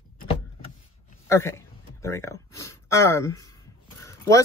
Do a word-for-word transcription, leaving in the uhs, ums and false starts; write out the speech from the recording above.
Okay, there we go. Um, was